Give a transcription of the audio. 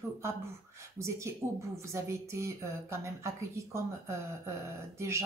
Peu à bout. Vous étiez au bout, vous avez été quand même accueillis comme déjà.